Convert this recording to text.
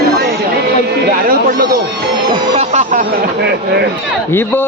पडलो तो. ही.